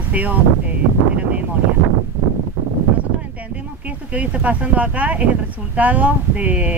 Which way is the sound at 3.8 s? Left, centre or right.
Right.